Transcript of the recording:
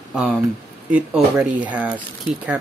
It already has keycap.